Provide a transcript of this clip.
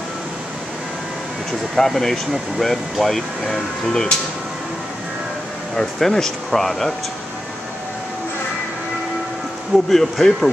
Which is a combination of red, white, and blue. Our finished product will be a paper.